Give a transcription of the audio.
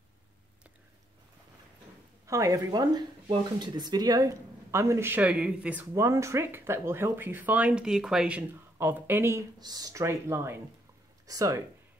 Hi everyone, welcome to this video. I'm going to show you this one trick that will help you find the equation of any straight line. So,